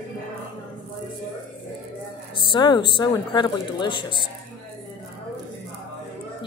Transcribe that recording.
So, so incredibly delicious.